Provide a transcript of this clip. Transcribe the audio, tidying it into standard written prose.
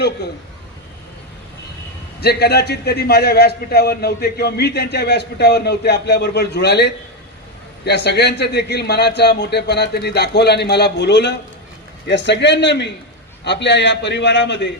लोक जे कदाचित कधी माझ्या व्यासपीठावर नव्हते किंवा मी त्यांच्या व्यासपीठावर नव्हते, आपल्याबरोबर जुळालेत, त्या सगळ्यांचं देखील मनाचा मोठेपणा त्यांनी दाखवला आणि मला बोलवलं. या सगळ्यांना मी आपल्या या परिवारामध्ये.